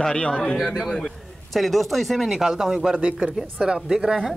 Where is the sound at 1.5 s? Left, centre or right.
Centre.